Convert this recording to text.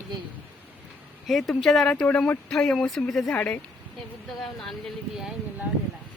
हे तुमच्या दारात एवढं मोठं हे मोसंबीचं झाड आहे. हे बुद्धगावून आणलेली बी आहे, मी लावलेला आहे.